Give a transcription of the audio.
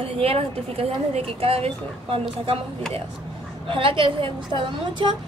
Les lleguen las notificaciones de que cada vez cuando sacamos videos. Ojalá que les haya gustado mucho.